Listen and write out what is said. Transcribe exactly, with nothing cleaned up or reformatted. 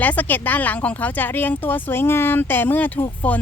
และสะเก็ดด้านหลังของเขาจะเรียงตัวสวยงาม แต่เมื่อถูกฝน